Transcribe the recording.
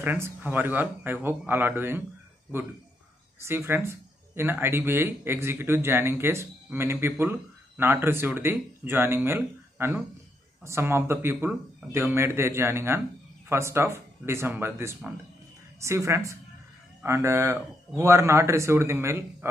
Friends, how are you all? I hope all are doing good. See friends, in IDBI executive joining case, many people not received the joining mail and some of the people they made their joining on 1st of December this month. See friends, and who are not received the mail,